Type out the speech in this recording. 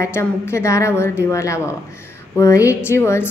घराच्या मुख्य दारावर दिवा लावावा. वैवाहिक जीवन.